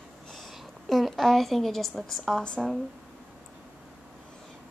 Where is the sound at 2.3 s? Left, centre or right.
Centre.